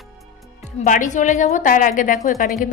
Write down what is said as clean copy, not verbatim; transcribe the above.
বাড়ি চলে যাব, তার আগে দেখো এখানে কিন্তু।